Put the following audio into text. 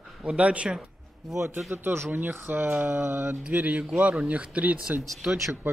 Удачи! Вот, это тоже у них двери Ягуар, у них 30 точек по